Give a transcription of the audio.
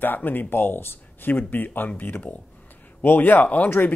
That many balls, he would be unbeatable. Well, yeah, Andre